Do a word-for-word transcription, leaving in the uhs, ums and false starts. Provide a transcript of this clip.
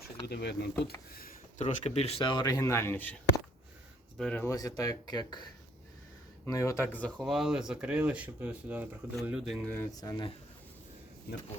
Щось буде видно. Тут трошки більш все оригінальніше. Збереглося так, як вони його так заховали, закрили, щоб сюди не приходили люди і не, це не, не.